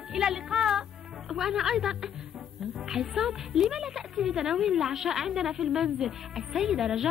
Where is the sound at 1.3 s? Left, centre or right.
Centre.